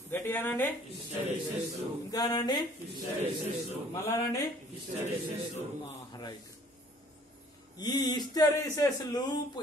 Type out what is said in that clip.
గట్టిగానండి, ఇంకానండి, మళ్ళానండి. Right. ఈ hysteresis loop.